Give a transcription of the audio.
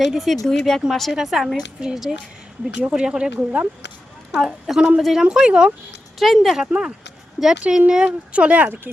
দিছি দুই ব্যাগ মাসির কাছে, আমি ফ্রিজে ভিডিও করিয়া করিয়া ঘুরলাম। আর এখন আমরা যাইলাম কই গো, ট্রেন দেখাত না, যে ট্রেনে চলে আর কি।